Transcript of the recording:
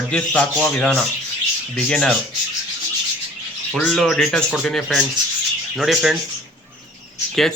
Budgies ಸಾಕುವ ವಿಧಾನ, beginner, full details ಕೊಡ್ತೀನಿ ಫ್ರೆಂಡ್ಸ್. ನೋಡಿ ಫ್ರೆಂಡ್ಸ್, ಕೇಜ್.